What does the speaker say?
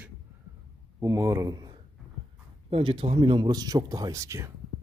Bu mağaranın. Bence tahminen burası çok daha eski.